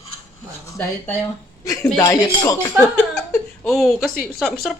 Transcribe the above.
Diet tayo. Diet Coke. Oo, kasi masarap.